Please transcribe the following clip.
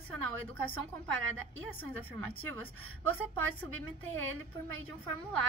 Educação Comparada e Ações Afirmativas, você pode submeter ele por meio de um formulário.